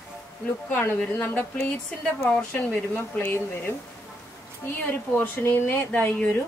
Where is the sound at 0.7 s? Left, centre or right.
Left.